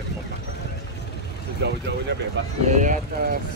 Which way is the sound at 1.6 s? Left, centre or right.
Right.